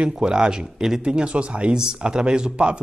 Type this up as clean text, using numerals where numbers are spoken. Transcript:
Ancoragem, ele tem as suas raízes através do